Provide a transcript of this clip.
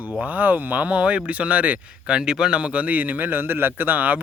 வா, மாமாவா இப்படி சொன்னார், கண்டிப்பாக நமக்கு வந்து இனிமேல் வந்து லக்கு தான்.